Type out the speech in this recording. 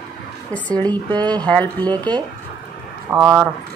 इस सीढ़ी पे हेल्प लेके और।